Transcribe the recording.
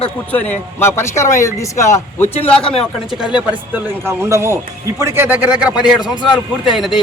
కూర్చొని మా పరిష్కారం అయ్యే దిశగా వచ్చిన దాకా మేము అక్కడి నుంచి కదిలే పరిస్థితుల్లో ఇంకా ఉండము. ఇప్పటికే దగ్గర దగ్గర 17 సంవత్సరాలు పూర్తి అయినది.